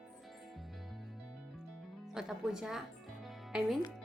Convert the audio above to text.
So आता पूजा, I mean.